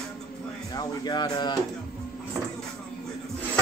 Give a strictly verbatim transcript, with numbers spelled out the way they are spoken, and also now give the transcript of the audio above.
Now we got uh,